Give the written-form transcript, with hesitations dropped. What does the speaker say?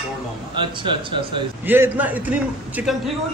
अच्छा अच्छा सही। ये इतनी चिकन ठीक होगी?